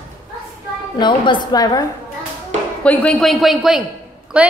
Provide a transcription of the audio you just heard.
No, bus driver. Quỳnh, Quỳnh, Quỳnh, Quỳnh, Quỳnh. Quỳnh.